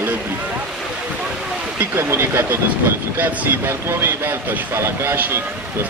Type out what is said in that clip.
Lublin. I komunikat o dyskwalifikacji. Bartłomiej Bartoś, Fala Kraśnik.